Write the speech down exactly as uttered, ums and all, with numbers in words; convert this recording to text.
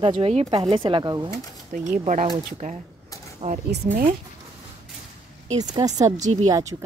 जो है ये पहले से लगा हुआ है, तो ये बड़ा हो चुका है और इसमें इसका सब्जी भी आ चुका।